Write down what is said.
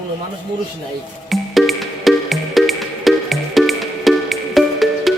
কোনো মানুষ মুরুষ নাই।